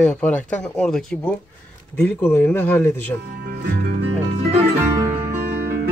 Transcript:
Yaparaktan oradaki bu delik olayını da halledeceğim. Evet.